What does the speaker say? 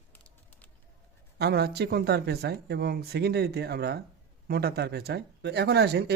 আমরা চিকন তার পেঁচাই এবং সেকেন্ডারিতে আমরা মোটা তার পেঁচাই। তো এখন আসেন।